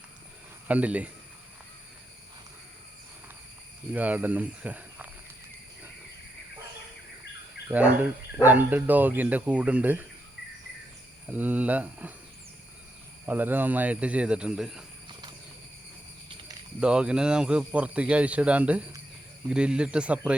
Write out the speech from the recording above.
കണ്ടില്ലേ ഗാർഡനും രണ്ട് രണ്ട് ഡോഗിന്റെ കൂടുണ്ട്. നല്ല വളരെ നന്നായിട്ട് ചെയ്തിട്ടുണ്ട്. ഡോഗിനെ നമുക്ക് പുറത്തേക്ക് അഴിച്ചിടാണ്ട് ഗ്രില്ലിട്ട് സെപ്പറേറ്റ്.